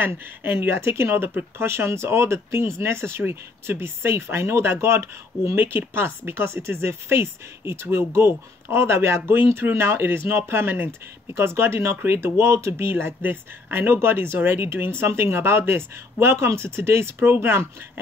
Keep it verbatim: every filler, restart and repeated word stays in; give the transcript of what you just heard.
And you are taking all the precautions, all the things necessary to be safe. I know that God will make it pass because it is a phase, it will go. All that we are going through now, it is not permanent because God did not create the world to be like this. I know God is already doing something about this. Welcome to today's program.